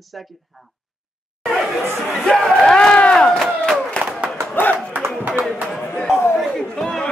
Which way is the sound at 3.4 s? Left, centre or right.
Centre.